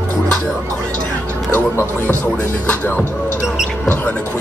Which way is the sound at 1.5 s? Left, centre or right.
Left.